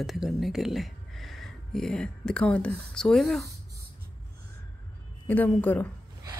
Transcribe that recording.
करने के लिए। ये दिखाओ इधर, सोए हुए हो? इधर मुँह करो।